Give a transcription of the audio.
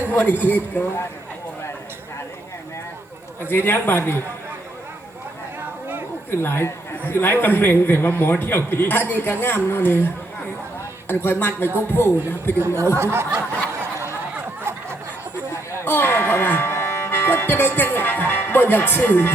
บ่ได้เฮ็ดก็ว่า สิหยังบาดนี้ โอ้ คือหลายตำแหน่งแต่ว่าหมอเที่ยวนี้ อันนี้ก็งามเนาะนี่ อันข่อยมัดไว้กกโพธิ์นะ ไปดึงเอา โอ้ ข่อยว่า คนจะได้จังบ่อยากซื้อ